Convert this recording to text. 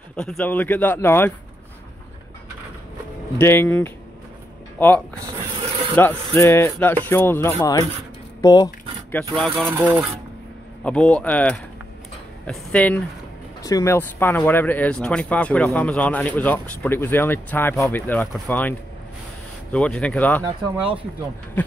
Let's have a look at that knife. Ding. Ox. That's Sean's, not mine. But guess what I've gone and bought? I bought a thin 2mm spanner, whatever it is, 25 quid off Amazon, and it was ox, but it was the only type of it that I could find. So what do you think of that? Now tell me what else you've done.